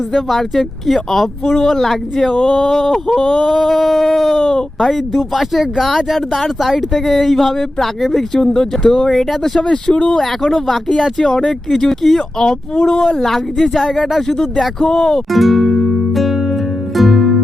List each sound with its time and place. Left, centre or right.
0.1 s speech: centre
4.9 s speech: centre
9.6 s speech: centre
12.5 s speech: centre
15.3 s speech: centre
16.1 s music: centre